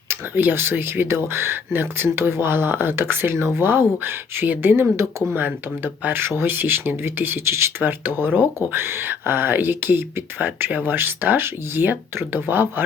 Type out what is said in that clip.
Я в своїх відео не акцентувала так сильно увагу, що єдиним документом до 1 січня 2004 року, який підтверджує ваш стаж, є трудова ваша.